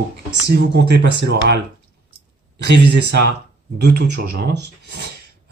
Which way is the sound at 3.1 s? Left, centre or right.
Right.